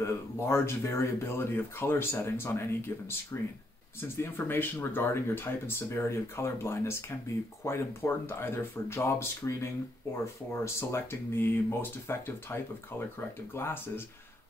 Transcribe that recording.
The large variability of color settings on any given screen. Since the information regarding your type and severity of color blindness can be quite important either for job screening or for selecting the most effective type of color corrective glasses,